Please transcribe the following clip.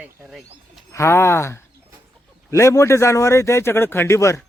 हा, लय मोठे जनावर आहे त्याच्याकडे खंडीभर.